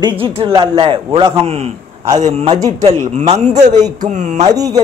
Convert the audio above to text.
Digital அல்ல உலகம், அது மஜிட்டல், மங்க வைக்கும் மதிகள்.